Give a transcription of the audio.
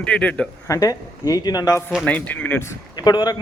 Dead అంటే 18.5 19 minutes ఇప్పటి వరకు.